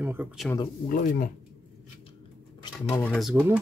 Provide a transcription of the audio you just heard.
Vidimo kako ćemo da uglavimo, pošto je malo nezgodno.